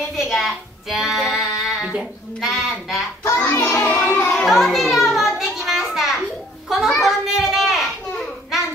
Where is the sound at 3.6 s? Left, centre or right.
Left.